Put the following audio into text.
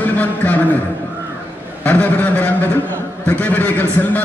കാവന്നൂർ. അടുത്ത നമ്പർ 50 തെക്കേപടിയേക്കൽ സൽമാൻ.